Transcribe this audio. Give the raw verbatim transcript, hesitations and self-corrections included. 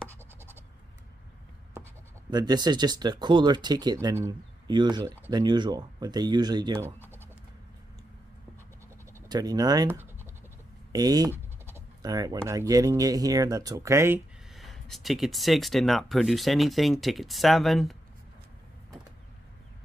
That this is just a cooler ticket than usually than usual, what they usually do. thirty-nine, eight. All right, we're not getting it here. That's okay. Ticket six did not produce anything. Ticket seven.